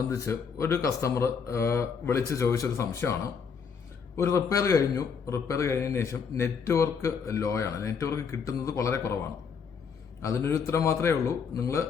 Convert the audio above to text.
സംബന്ധിച്ച് ഒരു കസ്റ്റമർ വിളിച്ച് ചോദിച്ചൊരു സംശയമാണ്. ഒരു റിപ്പയർ കഴിഞ്ഞു. റിപ്പയർ കഴിഞ്ഞതിന് ശേഷം നെറ്റ്വർക്ക് ലോ ആണ്, നെറ്റ്വർക്ക് കിട്ടുന്നത് വളരെ കുറവാണ്. അതിനൊരു ഉത്തരം മാത്രമേ ഉള്ളൂ. നിങ്ങൾ